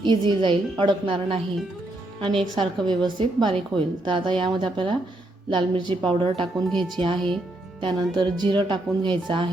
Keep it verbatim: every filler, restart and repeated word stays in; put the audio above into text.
Easy जाईल, अडकणार नाही आणि एकसारखं व्यवस्थित बारीक होईल. तर आता यामध्ये आपल्याला लाल मिरची पावडर टाकून घ्यायची आहे. त्यानंतर जिरं टाकून घ्यायचं आहे.